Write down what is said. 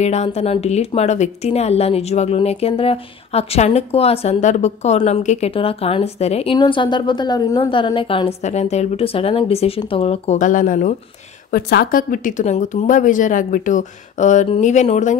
ಬೇಡ ಅಂತ ನಾನು ಡಿಲೀಟ್ ಮಾಡೋ ವ್ಯಕ್ತಿನೇ ಅಲ್ಲ ನಿಜವಾಗ್ಲೂ. ಯಾಕೆಂದರೆ ಆ ಕ್ಷಣಕ್ಕೂ ಆ ಸಂದರ್ಭಕ್ಕೂ ಅವ್ರು ನಮಗೆ ಕೆಟ್ಟವರಾಗಿ ಕಾಣಿಸ್ತಾರೆ, ಇನ್ನೊಂದು ಸಂದರ್ಭದಲ್ಲಿ ಅವ್ರು ಇನ್ನೊಂದು ಥರನೇ ಕಾಣಿಸ್ತಾರೆ ಅಂತ ಹೇಳ್ಬಿಟ್ಟು ಸಡನ್ನಾಗಿ ಡಿಸಿಷನ್ ತೊಗೊಳಕ್ಕೆ ಹೋಗಲ್ಲ ನಾನು. ಬಟ್ ಸಾಕಾಗ್ಬಿಟ್ಟಿತ್ತು ನನಗೂ, ತುಂಬ ಬೇಜಾರಾಗ್ಬಿಟ್ಟು. ನೀವೇ ನೋಡ್ದಂಗೆ.